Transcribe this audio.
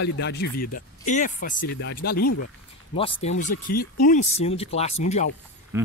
Qualidade de vida e facilidade da língua, nós temos aqui um ensino de classe mundial.